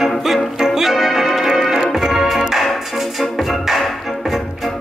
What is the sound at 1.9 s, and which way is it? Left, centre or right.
Organ, centre.